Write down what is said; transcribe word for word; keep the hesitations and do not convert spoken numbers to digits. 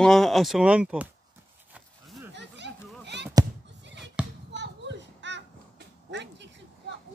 Un, un sur même pas. Aussi, aussi, il a écrit croix rouge. Un. Un qui écrit croix.